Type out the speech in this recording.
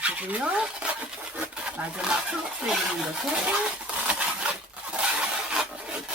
주고요. 마지막 초록색 있는 것을.